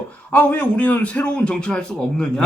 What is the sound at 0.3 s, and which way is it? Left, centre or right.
Speech, centre.